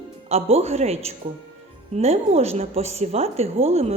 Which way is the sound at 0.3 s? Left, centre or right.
Right.